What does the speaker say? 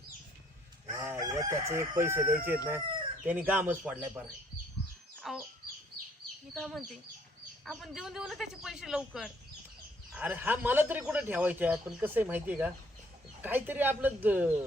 हा, हिला त्याचे एक पैसे द्यायचे आहेत ना, त्यांनी कामच पडलाय पर. अहो, मी काय म्हणते, आपण देऊन देऊ ना त्याचे पैसे लवकर. अरे हा, मला तरी कुठे ठेवायचे आहेत, पण कसं आहे माहितीये का, काहीतरी आपलं.